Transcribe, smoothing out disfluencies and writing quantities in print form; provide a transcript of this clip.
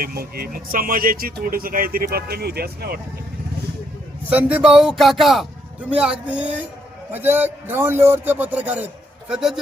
मग हे मग समाजाची थोडस काहीतरी बदनामी होती असं नाही वाटत? संदीप भाऊ काका, तुम्ही अगदी म्हणजे ग्राउंड लेवलचे पत्रकार आहेत. सध्याची.